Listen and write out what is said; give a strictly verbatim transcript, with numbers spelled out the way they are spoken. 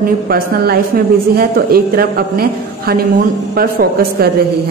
अपनी personal life में busy है तो एक तरफ अपने हनीमून पर फोकस कर रही है।